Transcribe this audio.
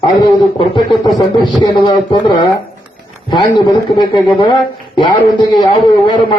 ಆದ್ರೆ ಇದು ಕೊಡ್ತಕ್ಕಂಥ ಸಂದೇಶ ಏನದ ಅಂತಂದ್ರ, ಹ್ಯಾಂಗ ಬದುಕಬೇಕಾಗ್ಯದ, ಯಾರೊಂದಿಗೆ ಯಾವ ವ್ಯವಹಾರ.